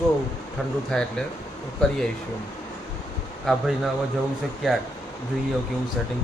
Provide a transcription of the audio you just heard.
ઠંડુ થાય એટલે કરી આવીશું. આ ભાઈને હવે જવું છે ક્યાંક, જોઈએ કેવું સેટિંગ.